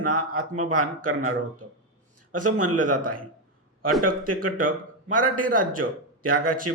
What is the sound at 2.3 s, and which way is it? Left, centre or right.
Speech, right.